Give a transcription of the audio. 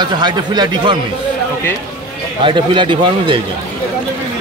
আচ্ছা, হাইড্রোফিলা ডিফর্মিস। ওকে, হাইড্রোফিলা ডিফর্মিস এই যে।